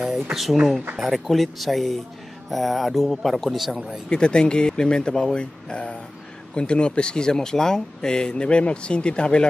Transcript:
Ita sunu hare kulit sai adubu para kondisaun rai. Ita tenke implementa ba oin, kontinua peskiza mós la'o, ne'ebé mak sente ita bele.